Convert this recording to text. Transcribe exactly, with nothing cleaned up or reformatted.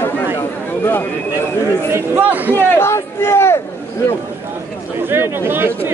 Glasnije! Glasnije!